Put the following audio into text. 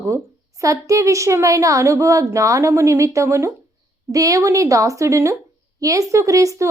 సత్య విషయమైన అనుభవ జ్ఞానము నిమిత్తమును దేవుని దాసుడును యేసుక్రీస్తు.